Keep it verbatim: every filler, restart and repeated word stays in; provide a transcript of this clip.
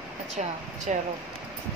अच्छा चलो।